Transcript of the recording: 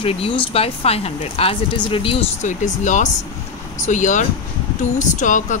Reduced by 500. As it is reduced, so it is loss. So here to stock.